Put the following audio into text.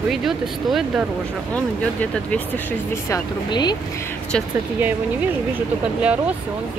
Идет и стоит дороже. Он идет где-то 260 рублей. Сейчас, кстати, я его не вижу, вижу только для роз, и он